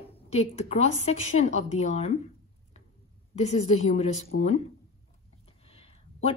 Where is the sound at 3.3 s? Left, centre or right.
Left.